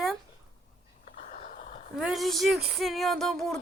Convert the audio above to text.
Vereceksin ya da burada.